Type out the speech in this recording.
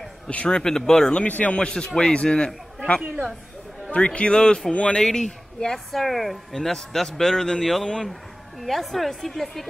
The shrimp and the butter. Let me see how much this weighs in it. 3 kilos. 3 kilos for 180? Yes, sir. And that's better than the other one? Yes, sir. Seedless.